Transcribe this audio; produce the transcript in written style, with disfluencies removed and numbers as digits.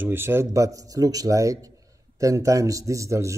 We said, but it looks like 10 times digital zoom.